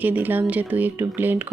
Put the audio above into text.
দিলাম যে তুই একটু ব্লেন্ড।